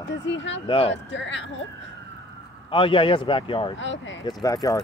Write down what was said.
Does he have No. Dirt at home? Oh yeah, he has a backyard. Okay. He has a backyard.